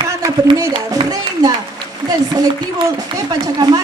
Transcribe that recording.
Primera reina del selectivo de Pachacamac.